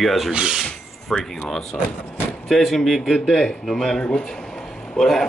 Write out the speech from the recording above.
You guys are just freaking awesome. Today's gonna be a good day, no matter what happens.